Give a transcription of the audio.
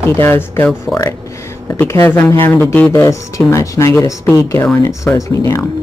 He does, go for it. But because I'm having to do this too much and I get a speed going, it slows me down.